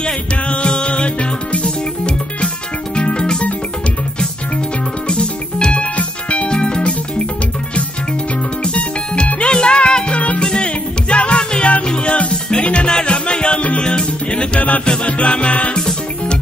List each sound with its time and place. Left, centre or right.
0.0 s music: left
5.0 s music: left
8.6 s music: left
15.8 s music: centre